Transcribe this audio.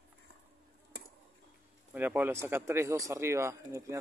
María Paula saca 3-2 arriba en el primer.